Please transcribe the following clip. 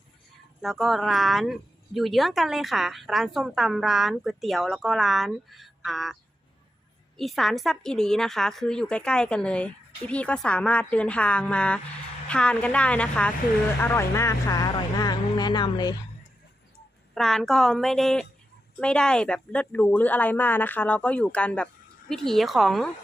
แล้วก็ร้านอยู่เยื้องกันเลยค่ะ ร้านส้มตำร้านก๋วยเตี๋ยว แล้วก็ร้าน อีสานแซ่บอีหลีนะคะ คืออยู่ใกล้ ๆ กันเลย พี่ๆก็สามารถเดินทางมาทานกันได้นะคะ คืออร่อยมากค่ะ อร่อยมากนุ้งแนะนำเลย ร้านก็ไม่ได้แบบเลิศหรูหรืออะไรมากนะคะ เราก็อยู่กันแบบวิถีของ